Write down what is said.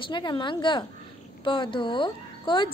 प्रश्न क्रमांक ग, पौधों को।